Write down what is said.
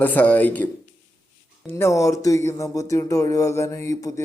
സഹായിക്കും. പിന്നെ ഓർത്ത് വയ്ക്കുന്ന ബുദ്ധിമുട്ട് ഒഴിവാക്കാനും ഈ പുതിയ.